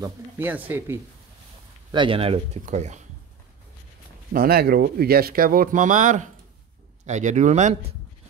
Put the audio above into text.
Milyen szép így. Legyen előttük kaja. Na, Negro ügyeske volt ma már. Egyedül ment.